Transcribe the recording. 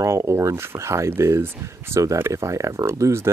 All orange for high vis, so that if I ever lose them,